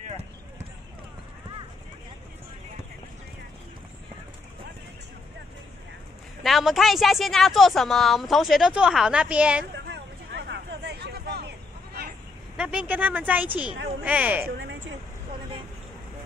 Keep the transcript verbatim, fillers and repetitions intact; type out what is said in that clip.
来，我们看一下现在要做什么。我们同学都坐好那边，那边跟他们在一起。哎，那边去，坐那边。